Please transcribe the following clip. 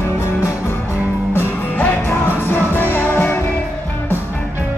Here comes your man.